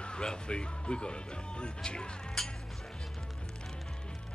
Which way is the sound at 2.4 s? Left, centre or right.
Centre.